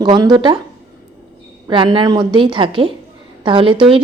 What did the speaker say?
গন্ধটা রান্নার মধ্যেই থাকে। তাহলে তৈরি।